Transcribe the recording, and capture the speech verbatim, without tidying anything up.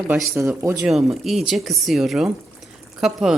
Başladı. Ocağımı iyice kısıyorum. Kapağı